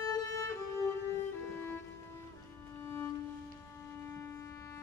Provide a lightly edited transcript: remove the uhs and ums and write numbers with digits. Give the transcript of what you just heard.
(no speech)